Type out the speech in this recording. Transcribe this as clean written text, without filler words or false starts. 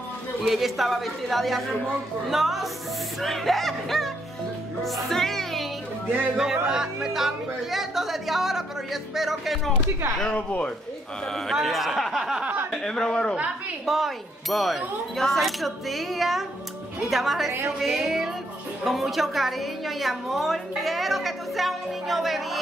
Y ella estaba vestida de azul. No sé. Sí. Me está mintiendo desde ahora, pero yo espero que no. Girl or boy? Hembra o varón? Boy. Boy. Yo soy su tía y te vamos a recibir con mucho cariño y amor. Quiero que tú seas un niño obediente.